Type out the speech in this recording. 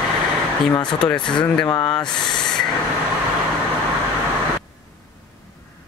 今外で涼んでます。